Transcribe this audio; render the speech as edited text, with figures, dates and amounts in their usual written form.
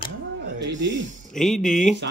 Nice. AD. AD.